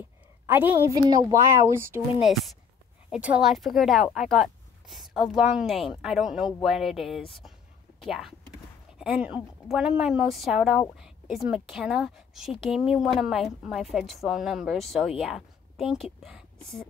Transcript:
I didn't even know why I was doing this until I figured out I got a long name. I don't know what it is. Yeah. And one of my most shout out is McKenna. She gave me one of my friend's phone numbers, so yeah. Thank you.